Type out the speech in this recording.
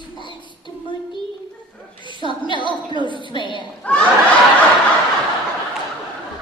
Als die Mutti. Ich sag mir auch bloß zwei.